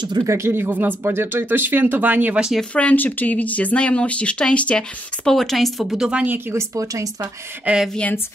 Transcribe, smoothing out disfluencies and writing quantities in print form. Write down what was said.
Trójka kielichów na spodzie, czyli to świętowanie, właśnie friendship, czyli widzicie, znajomości, szczęście, społeczeństwo, budowanie jakiegoś społeczeństwa, więc.